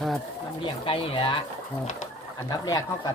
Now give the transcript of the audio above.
ครับ น้ำเลี้ยงไก่นี่แหละ ครับ อันดับแรกเขาก็